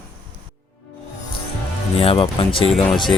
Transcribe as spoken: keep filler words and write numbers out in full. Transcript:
आणि या बाप्पांचे एकदम असे.